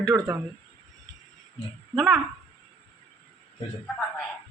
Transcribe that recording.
കൊടുത്താൽ മതി. എന്നാ. കഴിച്ചോ.